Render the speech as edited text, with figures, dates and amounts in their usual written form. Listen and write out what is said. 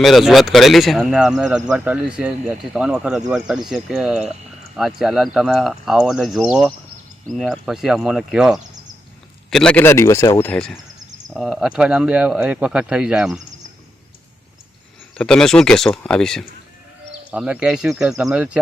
તમે રજૂઆત કરેલી છે? અને અમે રજૂઆત કરેલી છે, 2થી 3 વખત રજૂઆત કરી છે કે આ ચેનલ તમે આવો ને જુઓ ને પછી અમને કહો. કેટલા કેટલા દિવસે આવું થાય છે? અઠવાડિયામાં બે એક વખત થઈ જાય એમ. તો તમે શું કહેશો આ વિશે? અમે કહીશું કે તમે.